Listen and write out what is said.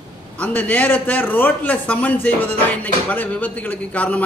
அந்த நேரத்தை ரோட்டில் சமன் செய்வது தான் இன்னைக்கு பல விபத்துகளுக்கு காரணமாக.